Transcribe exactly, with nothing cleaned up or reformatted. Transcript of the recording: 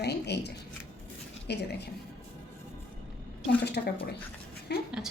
এই যে এই যে দেখেন, পঞ্চাশ টাকা করে। হ্যাঁ। আচ্ছা।